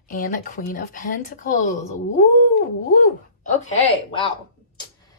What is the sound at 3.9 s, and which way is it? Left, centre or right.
Speech, centre.